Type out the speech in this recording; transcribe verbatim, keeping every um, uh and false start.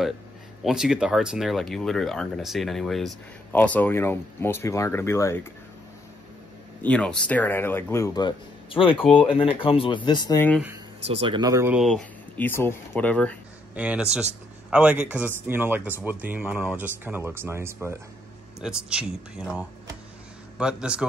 But once you get the hearts in there, like, you literally aren't gonna see it anyways. Also, you know, most people aren't gonna be like, you know, staring at it like glue, but it's really cool. And then it comes with this thing. So it's like another little easel, whatever. And it's just, I like it 'cause it's, you know, like this wood theme. I don't know, it just kinda looks nice, but it's cheap, you know. But this goes